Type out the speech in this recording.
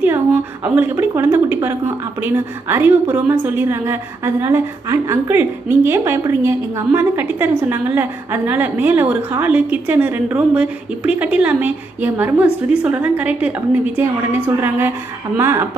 ஆகும், அவங்களுக்கு எப்படி குழந்தை குட்டி பிறக்கும் அப்படின்னு அறிவுபூர்வமாக சொல்லிடுறாங்க. அதனால அங்கிள் நீங்கள் ஏன் பயப்படுறீங்க, எங்கள் அம்மா தான் கட்டித்தரேன் சொன்னாங்கல்ல, அதனால மேலே ஒரு hall, kitchen, 2 room இப்படி கட்டிடலாமே, என் மருமக ஸ்ருதி சொல்கிறதான் கரெக்டு அப்படின்னு விஜய் உடனே சொல்கிறாங்க. அம்மா அப்பா.